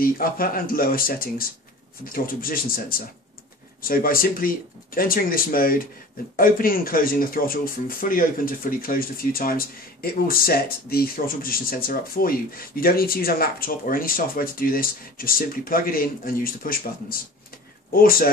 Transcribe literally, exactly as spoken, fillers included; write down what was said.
The upper and lower settings for the throttle position sensor. So by simply entering this mode and opening and closing the throttle from fully open to fully closed a few times, it will set the throttle position sensor up for you. You don't need to use a laptop or any software to do this, just simply plug it in and use the push buttons. Also,